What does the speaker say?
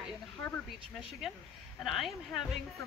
In Harbor Beach, Michigan, and I am having for